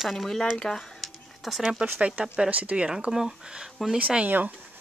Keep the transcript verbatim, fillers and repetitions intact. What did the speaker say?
Ni muy largas. Estas serían perfectas, pero si tuvieran como un diseño.